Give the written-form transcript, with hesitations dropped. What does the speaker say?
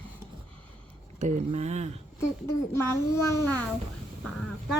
ตื่นมา ตื่นมาง่วงเหงาปากก็